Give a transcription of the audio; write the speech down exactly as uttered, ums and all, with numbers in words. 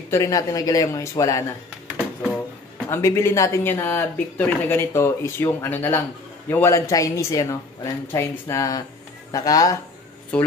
Victory natin na Galemon is wala na. So, ang bibili natin yan na Victory na ganito is yung ano na lang, yung walang Chinese, yan, no? Walang Chinese na naka sulat.